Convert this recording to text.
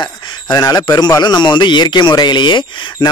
அதனால் பெரும்பாலும் நம்ம வந்து இயற்கை முறையிலேயே.